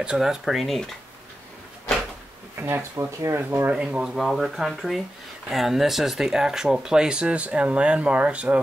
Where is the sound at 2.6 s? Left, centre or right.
Right.